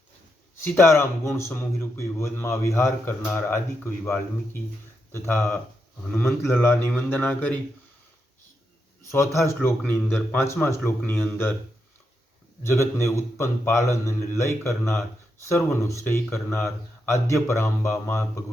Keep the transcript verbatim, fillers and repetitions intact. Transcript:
સીતારામ ગુણ સમૂહ રૂપી વનમાં વિહાર કરનાર આદિકવિ વાલ્મીકી તથા હનુમંત લલાની વંદના કરી. ચોથા શ્લોકની અંદર, પાંચમા શ્લોકની અંદર જગતને ઉત્પન્ન, પાલન અને લય કરનાર, સર્વનું શ્રેય કરનાર આદ્ય પરાંબા મા ભગવતી.